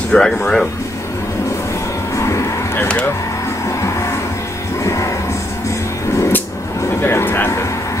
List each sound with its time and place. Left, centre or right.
0.1 s speech: centre
2.1 s vehicle: left
4.8 s music: left
7.0 s speech: left